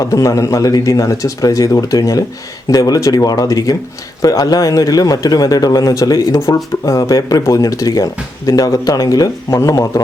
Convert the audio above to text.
അതും നല്ല രീതിയിൽ നനച്ച് സ്പ്രേ ചെയ്ത് കൊടുത്തു കഴിഞ്ഞാൽ ഇതേപോലെ ചെടി വാടാതിരിക്കും. ഇപ്പോൾ അല്ല എന്നൊരിൽ മറ്റൊരു മെത്തേഡ് ഉള്ളതെന്ന് വെച്ചാൽ ഇത് ഫുൾ പേപ്പറിൽ പൊതിഞ്ഞെടുത്തിരിക്കുകയാണ്. ഇതിന്റെ അകത്താണെങ്കിൽ മണ്ണ് മാത്രമാണ്.